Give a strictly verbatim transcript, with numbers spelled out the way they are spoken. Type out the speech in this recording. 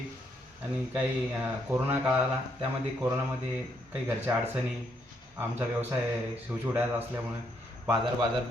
आणि काही कोरोना काळाला त्यामध्ये कोरोनामध्ये काही घरच्या अडचणी, आमचा व्यवसाय शिवचिवड्याचा असल्यामुळे बाजार बाजार.